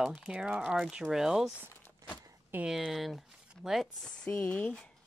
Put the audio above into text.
Here are our drills, and let's see.